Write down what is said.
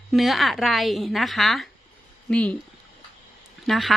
เนื้ออะไรนะคะ นี่ นะคะ